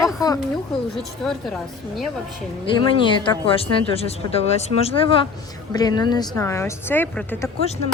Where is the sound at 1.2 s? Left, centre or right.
Centre.